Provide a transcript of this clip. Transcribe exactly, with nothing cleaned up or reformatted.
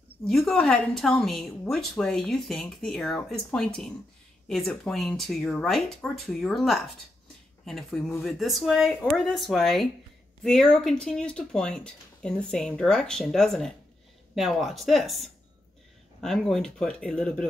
You go ahead and tell me which way you think the arrow is pointing. Is it pointing to your right or to your left? And if we move it this way or this way, the arrow continues to point in the same direction, doesn't it? Now watch this. I'm going to put a little bit of